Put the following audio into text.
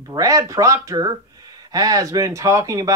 Brad Proctor has been talking about.